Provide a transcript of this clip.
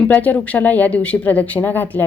पिंपळाच्या वृक्षाला या दिवशी प्रदक्षिणा घातल्या.